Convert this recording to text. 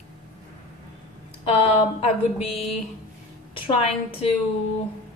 I would be trying to